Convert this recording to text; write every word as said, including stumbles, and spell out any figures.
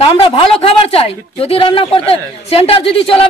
আমরা ভালো খাবার চাই। যদি রান্না করতে সেন্টার যদি চলাবে।